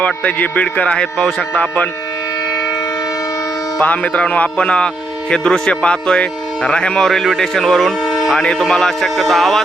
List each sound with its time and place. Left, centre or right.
0.0 s speech: left
3.8 s speech: left; by 9.6 s centre